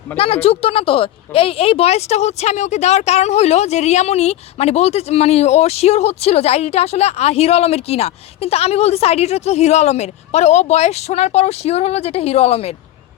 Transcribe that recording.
না না, যুক্ত না তো। এই এই ভয়েসটা হচ্ছে আমি ওকে দেওয়ার কারণ হইলো যে রিয়ামণি মানে বলতে মানে ও শিওর হচ্ছিল যে আইডিটা আসলে হিরো আলমের কিনা, কিন্তু আমি বলতেছি আইডিটা তো হিরো আলমের। পরে ও বয়স শোনার পর ও শিওর হলো যেটা হিরো আলমের।